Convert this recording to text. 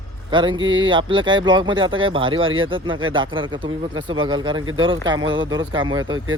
कारण की आपलं काय ब्लॉगमध्ये आता काय भारी भारी येतात ना, काय दाखणार का तुम्ही पण कसं बघाल, कारण की दररोज कामावर जातो, दररोज कामावर येतो ते.